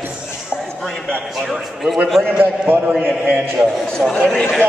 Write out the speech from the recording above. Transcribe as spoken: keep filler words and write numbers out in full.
He's bringing back buttery. We're, we're bringing back buttery and hand jobs. So if any of you guys